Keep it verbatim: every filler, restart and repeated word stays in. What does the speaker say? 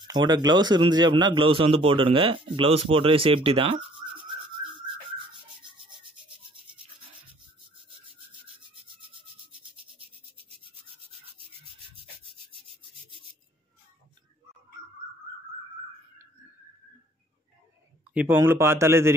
உங்கள்கிட்ட க்ளவுஸ் இருந்துச்சு அப்படின்னா க்ளவுஸ் வந்து போட்டுடுங்க. க்ளவுஸ் போடுறது சேஃப்டி தான். இப்போ உங்களுக்கு பார்த்தாலே தெரியும்.